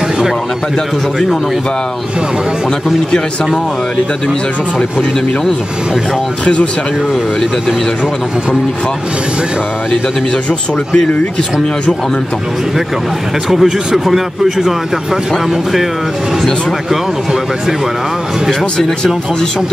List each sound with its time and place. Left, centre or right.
6.4 s speech: left
13.5 s speech: centre
18.5 s speech: centre